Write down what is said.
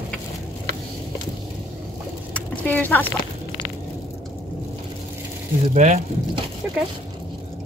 This beer is not spicy. Is it bad? Okay.